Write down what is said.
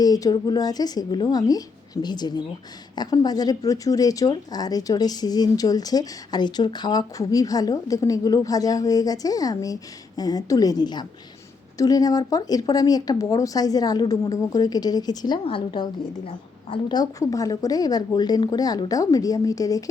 এঁচোড়গুলো আছে সেগুলোও আমি ভেজে নেব। এখন বাজারে প্রচুর এঁচোড়, আর এঁচোড়ের সিজন চলছে, আর এঁচোড় খাওয়া খুবই ভালো। দেখুন এগুলোও ভাজা হয়ে গেছে, আমি তুলে নিলাম। তুলে নেওয়ার পর এরপর আমি একটা বড় সাইজের আলু ডুমো ডুমো করে কেটে রেখেছিলাম, আলুটাও দিয়ে দিলাম। আলুটাও খুব ভালো করে এবার গোল্ডেন করে আলুটাও মিডিয়াম হিটে রেখে।